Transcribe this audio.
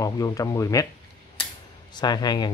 vô 110m, size 2.000.